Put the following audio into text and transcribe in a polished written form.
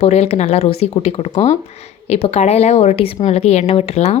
பொரியலுக்கு நல்லா ருசி கூட்டி கொடுக்கும். இப்போ கடாயில் ஒரு டீஸ்பூன் அளவுக்கு எண்ணெய் விட்டுடலாம்.